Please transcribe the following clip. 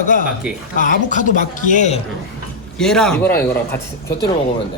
마끼. 아, 아보카도 마끼에 얘랑 이거랑 이거랑 같이 곁들여 먹으면 돼.